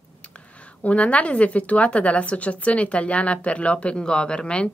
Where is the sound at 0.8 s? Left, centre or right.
Left.